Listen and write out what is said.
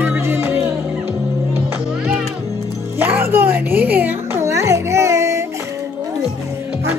Virginity. Y'all going in. I don't like that. I'm